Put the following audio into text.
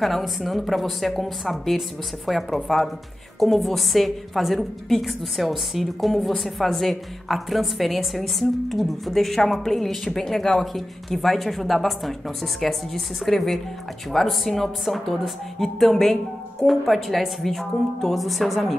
Canal ensinando para você como saber se você foi aprovado, como você fazer o Pix do seu auxílio, como você fazer a transferência. Eu ensino tudo. Vou deixar uma playlist bem legal aqui que vai te ajudar bastante. Não se esquece de se inscrever, ativar o sino na opção todas e também compartilhar esse vídeo com todos os seus amigos.